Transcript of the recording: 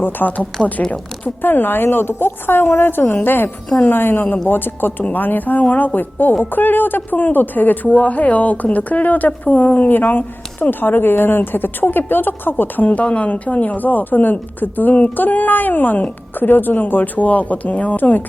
다 덮어주려고. 붓펜 라이너도 꼭 사용을 해주는데 붓펜 라이너는 머지 거 좀 많이 사용을 하고 있고 클리오 제품도 되게 좋아해요. 근데 클리오 제품이랑 좀 다르게 얘는 되게 촉이 뾰족하고 단단한 편이어서 저는 그 눈 끝라인만 그려주는 걸 좋아하거든요. 좀 이렇게.